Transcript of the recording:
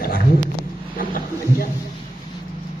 Terakhir, ngan pynjah.